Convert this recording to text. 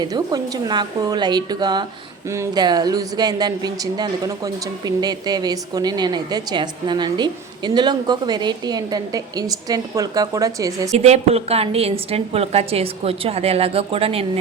కొంచెం నాకు లైట్గా లూజ్గా అయింది అనిపించింది, అందుకని కొంచెం పిండి అయితే వేసుకొని నేనైతే చేస్తున్నానండి. ఇందులో ఇంకొక వెరైటీ ఏంటంటే ఇన్స్టెంట్ పుల్కా కూడా చేసేసి, ఇదే పుల్కా అండి, ఇన్స్టెంట్ పుల్కా చేసుకోవచ్చు. అది ఎలాగో కూడా నేను